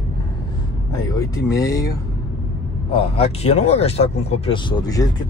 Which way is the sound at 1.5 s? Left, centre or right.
Centre.